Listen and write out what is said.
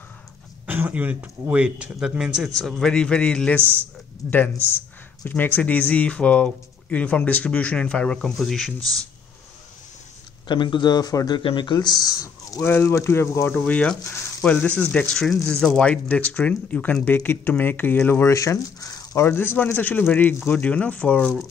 unit weight. That means it's very, very less dense, which makes it easy for uniform distribution in firework compositions. Coming to the further chemicals, well, what we have got over here, well, this is dextrin. This is the white dextrin. You can bake it to make a yellow version, or this one is actually very good, you know, for